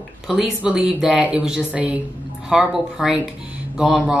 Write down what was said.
Police believe that it was just a horrible prank gone wrong.